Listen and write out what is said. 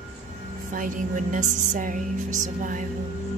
Fighting when necessary for survival.